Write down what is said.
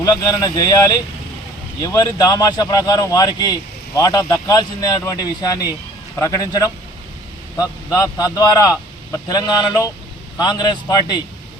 కులగణన చేయాలి, ఎవరి దామాషా ప్రకారం వారికి వాటా దక్కాల్సిందే అనేటువంటి విషయాన్ని ప్రకటించడం, తద్వారా తెలంగాణలో కాంగ్రెస్ పార్టీ